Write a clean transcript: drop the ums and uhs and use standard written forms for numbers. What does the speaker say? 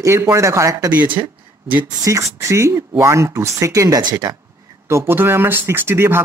এরপরে দেখো আরেকটা দিয়েছে যে 6 3 1 2 সেকেন্ড আছে এটা। তো প্রথমে আমরা 60 দিয়ে ভাগ।